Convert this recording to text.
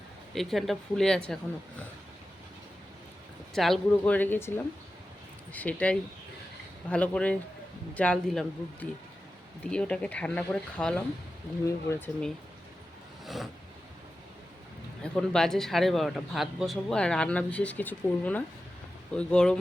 এইখানটা ফুলে আছে এখনও। চাল গুঁড়ো করে রেখেছিলাম, সেটাই ভালো করে জাল দিলাম দুধ দিয়ে, দিয়ে ওটাকে ঠান্ডা করে খাওয়ালাম। ঘুমিয়ে পড়েছে মেয়ে। এখন বাজে 12:30। ভাত বসাবো, আর রান্না বিশেষ কিছু করবো না, ওই গরম।